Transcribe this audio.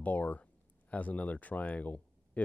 Bar as another triangle.